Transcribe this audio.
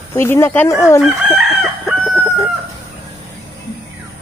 Pwede na kanon.